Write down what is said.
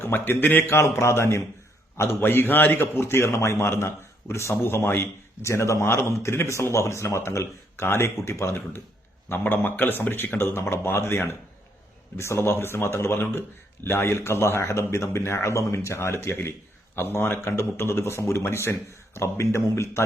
മറ്റെന്തിനേക്കാളും പ്രാധാന്യം അത് വൈകാരിക പൂർത്തീകരണമായി മാറുന്ന ഒരു സമൂഹമായി ജനത മാറുമെന്ന് തിരുനബി സല്ലല്ലാഹു അലൈഹി വസല്ലമ തങ്ങൾ കാലേക്കൂട്ടി പറഞ്ഞിട്ടുണ്ട്. നമ്മുടെ മക്കളെ സംരക്ഷിക്കേണ്ടത് നമ്മുടെ ബാധ്യതയാണ്. നബി സല്ലല്ലാഹു അലൈഹി വസല്ലമ തങ്ങൾ പറഞ്ഞിട്ടുണ്ട്, ലാ യൽഖല്ലാഹ അഹദം ബിദംബിൻ അഅദമ മിൻ ജഹാലത്തി അഹ്ലി. അള്ളാഹിനെ കണ്ടുമുട്ടുന്ന ദിവസം ഒരു മനുഷ്യൻ റബ്ബിന്റെ മുമ്പിൽ